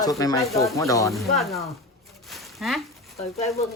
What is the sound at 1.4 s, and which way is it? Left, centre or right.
Speech, centre.